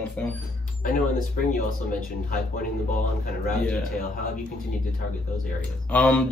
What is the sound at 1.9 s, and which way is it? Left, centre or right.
Speech, left.